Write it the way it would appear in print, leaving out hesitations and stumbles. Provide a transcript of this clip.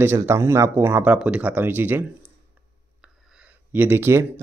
ले चलता हूँ मैं आपको, वहाँ पर आपको दिखाता हूँ ये चीज़ें। ये देखिए।